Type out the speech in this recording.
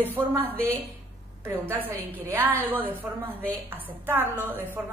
De formas de preguntar si alguien quiere algo, de formas de aceptarlo, de formas